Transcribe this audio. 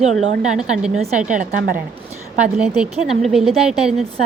ഉള്ളതുകൊണ്ടാണ് കണ്ടിന്യൂസ് ആയിട്ട് ഇളക്കാൻ പറയണത്. അപ്പോൾ അതിലേക്ക് നമ്മൾ വലുതായിട്ട് അരിഞ്ഞ.